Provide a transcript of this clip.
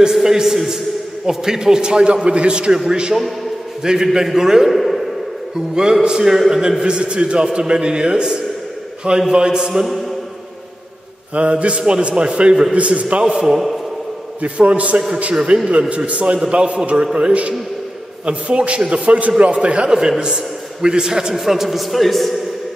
Faces of people tied up with the history of Rishon. David Ben-Gurion, who worked here and then visited after many years. Chaim Weizmann. This one is my favorite. This is Balfour, the Foreign Secretary of England, who had signed the Balfour Declaration. Unfortunately, the photograph they had of him is with his hat in front of his face.